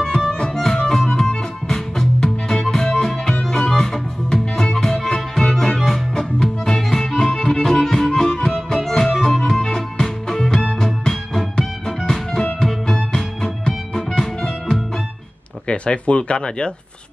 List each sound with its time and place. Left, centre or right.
0.5 s music: centre
15.6 s speech: left